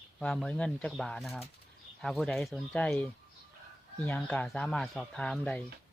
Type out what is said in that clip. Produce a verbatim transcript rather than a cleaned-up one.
ว่าหมดเงินจักบาทนะครับ ถ้าผู้ใดสนใจ อิหยังก็สามารถสอบถามได้